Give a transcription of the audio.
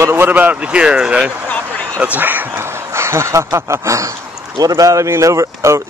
What about here? That's what about, I mean, over.